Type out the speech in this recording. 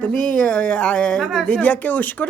তুমি দিদিয়াকে উইশ করে।